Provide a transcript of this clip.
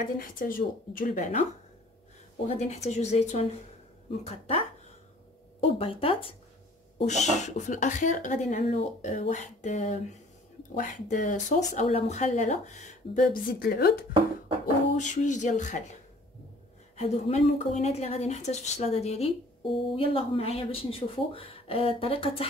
غادي نحتاجو جلبانه، وغادي نحتاجو زيتون مقطع وبيضات، وفي الأخير غادي نعملو واحد صوص اولا مخلله بزيت العود وشوية ديال الخل. هادو هما المكونات اللي غادي نحتاج في الشلاضه ديالي، ويلا هم معايا باش نشوفوا طريقه.